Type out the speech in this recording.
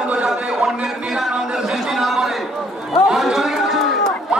যাতে অন্যের নিরানন্দের সৃষ্টি না করে।